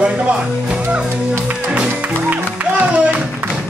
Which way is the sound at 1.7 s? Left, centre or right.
Right.